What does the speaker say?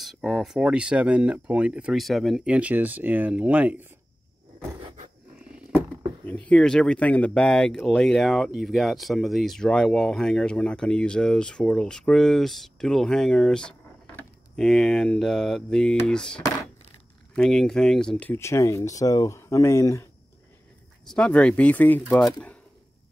Or 47.37 inches in length. And here's everything in the bag laid out. You've got some of these drywall hangers. We're not going to use those. 4 little screws, 2 little hangers, and these hanging things and 2 chains. So, I mean, it's not very beefy, but